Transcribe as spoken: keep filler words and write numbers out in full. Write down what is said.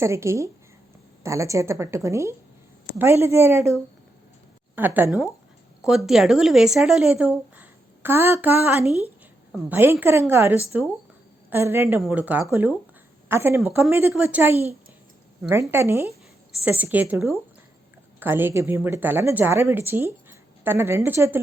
సరికి తల చేత పట్టుకుని బయలుదేరాడు. అతను కొద్ది అడుగులు వేశాడో లేదో కా కా అని భయంకరంగా అరుస్తూ రెండు మూడు కాకులు అతని ముఖం మీదకు వచ్చాయి. వెంటనే శశికేతుడు కలియుగ భీముడి తలను జారవిడిచి తన రెండు చేతులు.